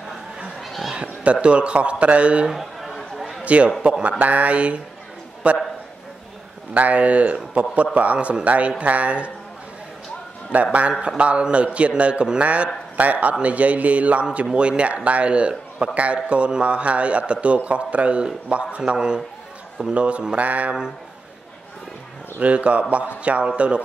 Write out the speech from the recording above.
ទទួលខុសត្រូវជាឪពុកម្ដាយពិត ដែលព្រះពុទ្ធព្រះអង្គសម្ដែងថា ដែលបានផ្ដល់នៅជាតិនៅកំណើត តែអត់និយាយលាយឡំជាមួយអ្នកដែលបង្កើតកូនមកហើយអត់ទទួលខុសត្រូវ បោះក្នុងគំនរសម្រាម ឬក៏បោះចោលទៅនៅ